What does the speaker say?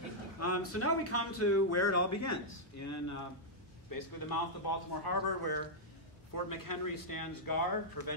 So now we come to where it all begins, in basically the mouth of Baltimore Harbor, where Fort McHenry stands guard, preventing.